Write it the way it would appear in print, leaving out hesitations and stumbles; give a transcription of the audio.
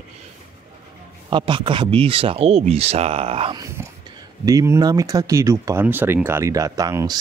Apakah bisa? Oh, bisa. Dinamika kehidupan seringkali datang.